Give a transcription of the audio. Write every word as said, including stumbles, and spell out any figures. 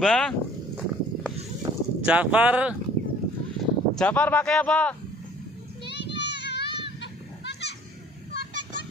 Ba Jafar Jafar pakai apa?